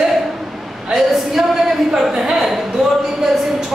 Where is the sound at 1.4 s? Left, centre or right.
Centre.